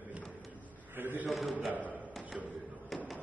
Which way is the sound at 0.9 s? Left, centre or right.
Right.